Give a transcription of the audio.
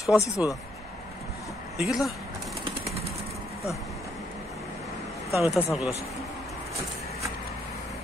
Çıkamazsın ki oradan. Git lan. Tamam yeter sana kadar.